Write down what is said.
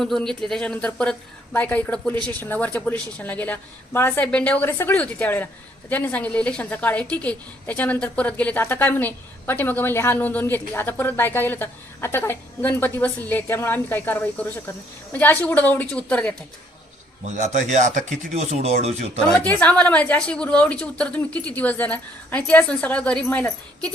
नोंदवून घेतली. त्याच्यानंतर परत बायका इकडं पोलीस स्टेशनला, वरच्या पोलीस स्टेशनला गेल्या. बाळासाहेब बेंडे वगैरे सगळी होती त्यावेळेला. तर त्यांनी सांगितलं इलेक्शनचा काळ आहे, ठीक आहे. त्याच्यानंतर परत गेले तर आता काय म्हणे, पाठीमागं म्हणले हा नोंदवून घेतली. आता परत बायका गेल्या तर आता काय गणपती बसलेले आहेत, त्यामुळे आम्ही काही कारवाई करू शकत नाही. म्हणजे अशी उडवाउडीची उत्तर देत आहेत. मग आता हे आता किती दिवस उडवाउडवीची उत्तर? मग तेच आम्हाला माहिती आहे, अशी उडवाउडीची उत्तर तुम्ही किती दिवस देणार? आणि ते असून सगळ्या गरीब महिला किती.